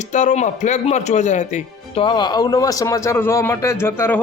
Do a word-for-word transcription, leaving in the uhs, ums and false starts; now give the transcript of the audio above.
વિસ્તારોમાં flag March યોજાઈ હતી. તો આવા અવનવા સમાચારો જોવા માટે જોતા રહો.